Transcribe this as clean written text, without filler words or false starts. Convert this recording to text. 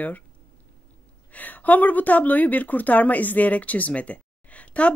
Homer bu tabloyu bir kurtarma izleyerek çizmedi.